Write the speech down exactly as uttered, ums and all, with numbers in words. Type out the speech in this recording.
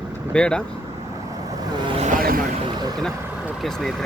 ಬೇಡ, ಆ, ನಾಳೆ ಮಾಡ್ತೀನಿ, ಓಕೆನಾ? ಓಕೆ ಸ್ನೇಹಿತರೆ.